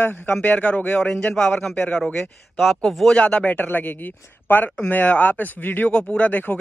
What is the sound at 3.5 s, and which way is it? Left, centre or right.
A man's voice, left.